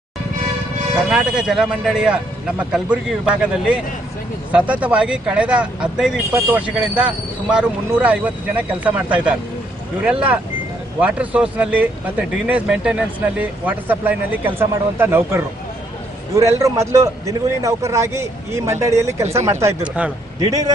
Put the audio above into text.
ಕರ್ನಾಟಕ ಜಲಮಂಡಳಿಯ ನಮ್ಮ ಕಲಬುರಗಿ ವಿಭಾಗದಲ್ಲಿ ಸತತವಾಗಿ ಕಳೆದ 15-20 ವರ್ಷಗಳಿಂದ ಸುಮಾರು 350 ಜನ ಕೆಲಸ ಮಾಡ್ತಾ ಇದ್ದಾರೆ. ಇವರೆಲ್ಲ ವಾಟರ್ ಸೋರ್ಸ್ನಲ್ಲಿ ಮತ್ತು ಡ್ರೈನೇಜ್ ಮೇಂಟೆನೆನ್ಸ್ನಲ್ಲಿ, ವಾಟರ್ ಸಪ್ಲೈನಲ್ಲಿ ಕೆಲಸ ಮಾಡುವಂಥ ನೌಕರರು. ಇವರೆಲ್ಲರೂ ಮೊದಲು ದಿನಗೂಲಿ ನೌಕರರಾಗಿ ಈ ಮಂಡಳಿಯಲ್ಲಿ ಕೆಲಸ ಮಾಡ್ತಾ ಇದ್ದರು. ದಿಢೀರ್.